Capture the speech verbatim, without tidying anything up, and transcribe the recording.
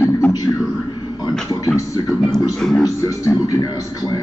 Uchiha. I'm fucking sick of members from your zesty-looking ass clan.